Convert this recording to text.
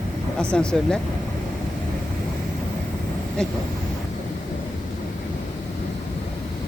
Asansörle.